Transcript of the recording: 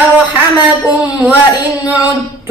يرحمكم وإن عدتم.